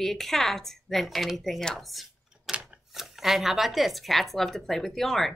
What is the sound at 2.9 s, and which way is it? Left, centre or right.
A woman's voice, centre.